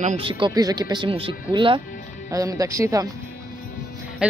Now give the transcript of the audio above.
Ένα μουσικό πίσω και πέσει μουσικούλα. Εδώ μεταξύ θα.